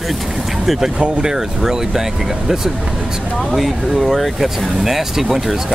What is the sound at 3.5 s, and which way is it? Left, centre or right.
Speech, centre.